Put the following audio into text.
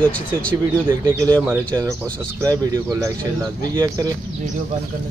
अच्छी से अच्छी वीडियो देखने के लिए हमारे चैनल को सब्सक्राइब, वीडियो को लाइक, शेयर लाजमी किया करें। वीडियो बंद करने।